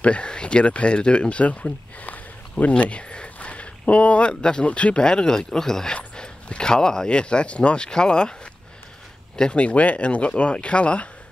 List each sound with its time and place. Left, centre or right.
0.0 s speech: left
3.3 s a sound: left
4.6 s speech: left
5.0 s speech: centre
6.1 s a sound: left
7.1 s speech: left
9.4 s speech: left